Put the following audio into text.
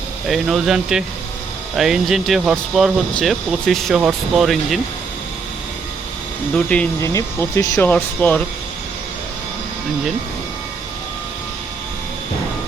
এই নৌযানটি ইঞ্জিনটির horse power হচ্ছে 2500 horse power engine. দুটি ইঞ্জিনই 2500 horse power engine.